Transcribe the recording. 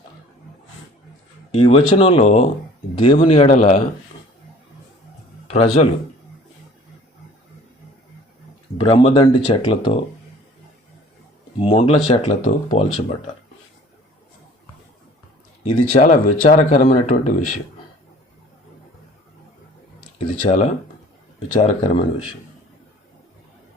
ఈ వచనంలో దేవుని ఎడల ప్రజలు బ్రహ్మదండి చెట్లతో, ముండ్ల చెట్లతో పోల్చబడ్డారు. ఇది చాలా విచారకరమైనటువంటి విషయం. ఇది చాలా విచారకరమైన విషయం.